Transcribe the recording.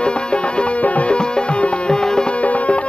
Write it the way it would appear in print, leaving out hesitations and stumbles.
(no speech)